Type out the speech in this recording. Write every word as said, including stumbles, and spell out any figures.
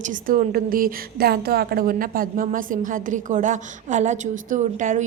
ఆలోచిస్తూ ఉంటుంది. దాంతో అక్కడ ఉన్న పద్మమ్మ, సింహాద్రి కూడా అలా చూస్తూ ఉంటారు.